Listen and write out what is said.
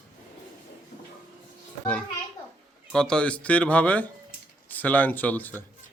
কত স্থিরভাবে স্যালাইন চলছে।